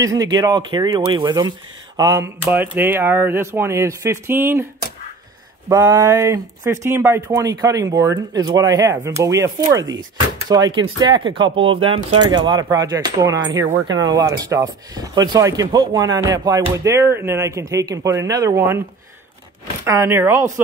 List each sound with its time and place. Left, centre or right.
0.0 s speech: centre
5.7 s speech: centre
19.8 s speech: centre